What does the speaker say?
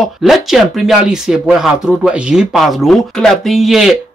လက်ကျန်ပရီးမီးယားလိ10ပွဲဟာသူတို့အတွက်အရေးပါသလိုကလပ်သင်းရဲ့